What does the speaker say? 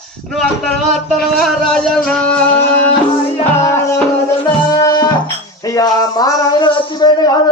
నువ్వు అత్తనవా అత్తనవా రాజన్న, రాజన్న. అయ్యా మా నాయన చచ్చిపోయింది కాదు.